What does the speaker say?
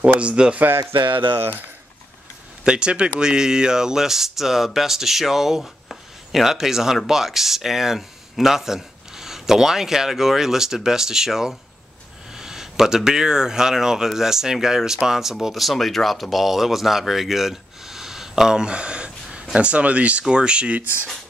Was the fact that they typically list best of show. You know, that pays $100 and nothing. The wine category listed best of show, but the beer, I don't know if it was that same guy responsible, but somebody dropped the ball. It was not very good. And some of these score sheets.